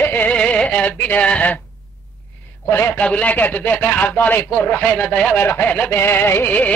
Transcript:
بنا خدای قبول نکرد تو بقى عبدالي كل روحي ما ضيا وروحي ما بي.